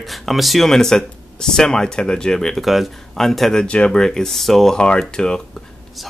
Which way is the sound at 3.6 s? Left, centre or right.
Left.